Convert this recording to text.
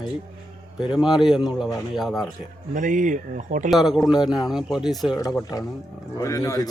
പെരുമാറി എന്നുള്ളതാണ് യാഥാർത്ഥ്യം. ഇന്നലെ ഈ ഹോട്ടൽ കൊണ്ട് തന്നെയാണ് പോലീസ് ഇടപെട്ടാണ്.